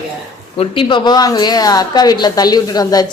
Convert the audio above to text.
குட்டி பாப்பாவும் அங்கே அக்கா வீட்டில் தள்ளி விட்டுட்டு வந்தாச்சு.